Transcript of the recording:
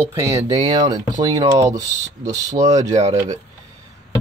Pan down and clean all the sludge out of it.